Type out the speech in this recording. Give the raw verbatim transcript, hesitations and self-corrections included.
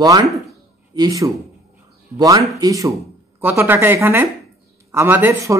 Bond issue, bond issue কত টাকা এখানে আমাদের?